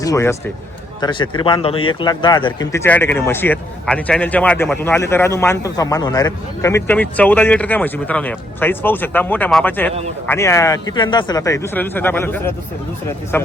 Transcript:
सोय असते. तर शेतकरी बांधवांनो, 1,10,000 किमतीच्या या ठिकाणी म्हशी आहेत आणि चॅनलच्या माध्यमातून आले तर अजून मान पण सन्मान होणार आहेत. कमीत कमी 14 लिटरच्या म्हशी मित्रांनो. या साईज पाहू शकता, मोठ्या मापाच्या आहेत. आणि किती अंदाज असेल आता हे? दुसऱ्या दुसऱ्या दुसऱ्या, दुसऱ्या, दुसऱ्या, तिसऱ्या.